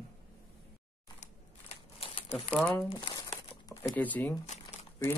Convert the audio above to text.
The front packaging, we